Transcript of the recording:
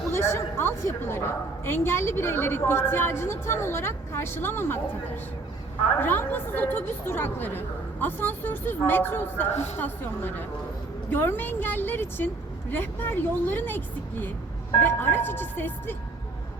Ulaşım altyapıları engelli bireylerin ihtiyacını tam olarak karşılamamaktadır. Rampasız otobüs durakları, asansörsüz metro istasyonları, görme engelliler için rehber yolların eksikliği ve araç içi sesli